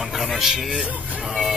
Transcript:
მანქანაში.